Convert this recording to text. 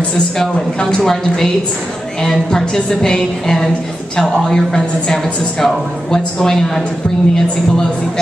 Francisco and come to our debates and participate and tell all your friends in San Francisco what's going on to bring Nancy Pelosi.